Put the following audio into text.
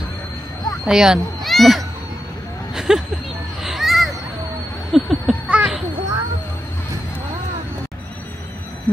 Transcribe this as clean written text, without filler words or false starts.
Ayun.